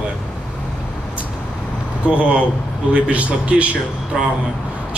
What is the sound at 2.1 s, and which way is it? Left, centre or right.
Speech, right.